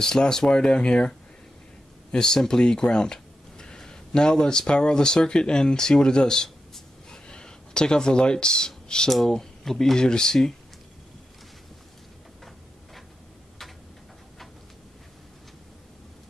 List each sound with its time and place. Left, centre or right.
0.0 s speech: centre
2.1 s speech: centre